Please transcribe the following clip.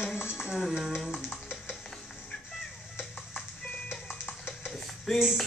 If you be the